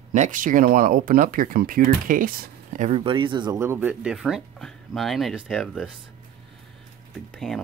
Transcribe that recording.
Next, you're going to want to open up your computer case. Everybody's is a little bit different. Mine, I just have this big panel.